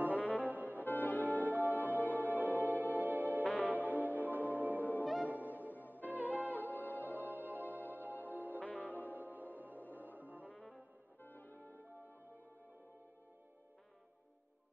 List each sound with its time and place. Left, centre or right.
0.2 s brass instrument: left
0.5 s brass instrument: right
0.8 s music: left
2.4 s music: right
3.4 s music: left
3.7 s music: right
6.7 s music: left
7.1 s music: right
8.5 s music: left
9.2 s music: right
11.2 s music: left